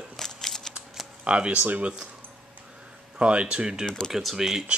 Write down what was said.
Obviously with probably two duplicates of each.